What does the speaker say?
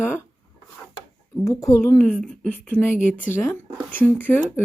Bu kolun üstüne getirin. Çünkü